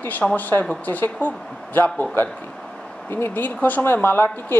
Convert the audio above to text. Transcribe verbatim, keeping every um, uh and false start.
সমস্যায় ভুগছে, সে খুব জাপক আর কি। তিনি দীর্ঘ সময় মালাটিকে।